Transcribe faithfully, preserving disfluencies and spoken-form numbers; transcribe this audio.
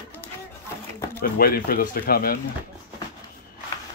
Been waiting for this to come in.